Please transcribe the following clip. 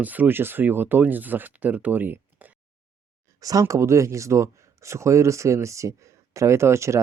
Демонструючи свою готовність до захисту території. Самка будує гніздо з сухої рослинності, трави та очерету.